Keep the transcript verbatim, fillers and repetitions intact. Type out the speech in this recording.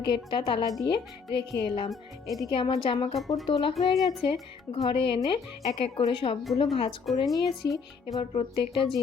গেটটা তালা দিয়ে রেখে এলাম। এদিকে আমার জামা কাপড় তোলা হয়ে গেছে, ঘরে এনে এক এক করে সবগুলো ভাঁজ করে নিয়েছি। এবার প্রত্যেকটা।